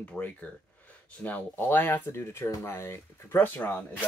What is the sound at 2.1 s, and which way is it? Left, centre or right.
Speech, left.